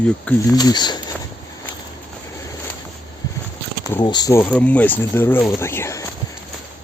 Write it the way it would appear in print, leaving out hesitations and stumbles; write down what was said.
Який ліс. Просто огромезні дерева такі.